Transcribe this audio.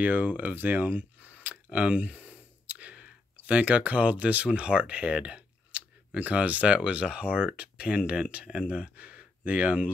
Of them. I think I called this one Hearthead because that was a heart pendant, and the